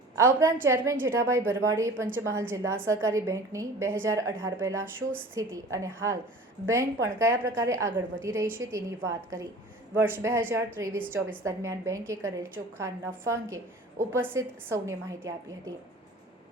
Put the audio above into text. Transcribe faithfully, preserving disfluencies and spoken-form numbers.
આ ઉપરાંત ચેરમેન જેઠાભાઈ ભરવાડે પંચમહાલ જિલ્લા સહકારી બેંકની બે હજાર અઢાર પહેલાં શું સ્થિતિ અને હાલ બેંક પણ કયા પ્રકારે આગળ વધી રહી છે તેની વાત કરી. વર્ષ બે હજાર ત્રેવીસ ચોવીસ દરમિયાન બેંકે કરેલ ચોખ્ખા નફા અંગે ઉપસ્થિત સૌને માહિતી આપી હતી.